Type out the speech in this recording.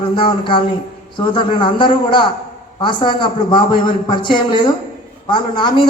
Brindavan colony సోదరులను అందరూ కూడా వాస్తవంగా అప్పుడు బాబు ఎవరికి పరిచయం లేదు. వాళ్ళు నా మీద.